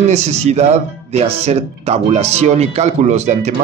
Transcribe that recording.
Necesidad de hacer tabulación y cálculos de antemano.